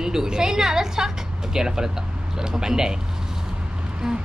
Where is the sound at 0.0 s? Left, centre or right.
Centre.